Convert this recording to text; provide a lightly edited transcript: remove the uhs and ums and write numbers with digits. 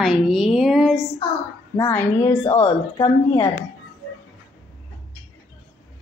9 years old. 9 years old. Come here.